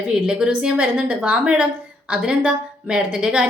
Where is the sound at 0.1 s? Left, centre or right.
Centre.